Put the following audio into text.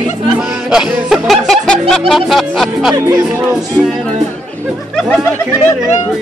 My Christmas tree. Oh, Santa, why can't every